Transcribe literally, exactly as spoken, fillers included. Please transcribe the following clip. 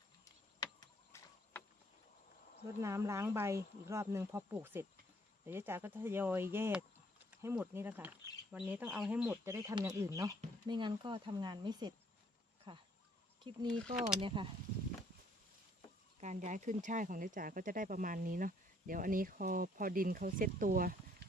รดน้ำล้างใบอีกรอบหนึ่งพอปลูกเสร็จ เดี๋ยวยายจ๋าก็จะทยอยแยก ให้หมดนี่แหละค่ะ วันนี้ต้องเอาให้หมดจะได้ทำอย่างอื่นเนาะไม่งั้นก็ทำงานไม่เสร็จ ค่ะ คลิปนี้ก็เนี่ยค่ะ การย้ายขึ้นช่ายของยายจ๋าก็จะได้ประมาณนี้เนาะเดี๋ยวอันนี้พอพอดินเขาเซ็ตตัว